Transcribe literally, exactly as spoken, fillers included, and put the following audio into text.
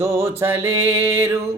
దోచలేరు.